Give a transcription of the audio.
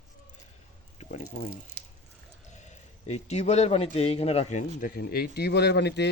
একটু পানি কমে নি। এই টিউবওয়েলের পানিতে এইখানে রাখেন, দেখেন এই টিউবওয়েলের পানিতে।